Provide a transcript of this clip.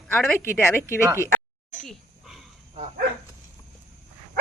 അവിടെ വെക്കിട്ടാ, വെക്കി വെക്കി.